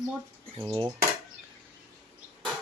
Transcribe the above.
โอ้